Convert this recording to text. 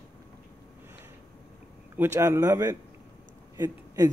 Which I love it. It